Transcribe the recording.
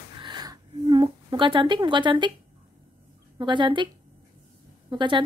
Muka cantik, muka cantik. Muka cantik. Muka cantik.